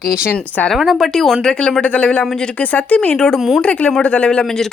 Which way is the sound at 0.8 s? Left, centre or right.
Centre.